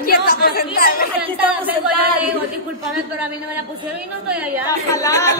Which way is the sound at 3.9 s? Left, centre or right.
Centre.